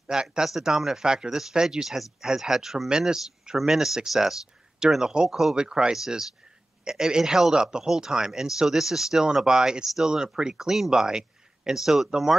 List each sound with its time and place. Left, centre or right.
0.0 s speech: centre
0.5 s speech: centre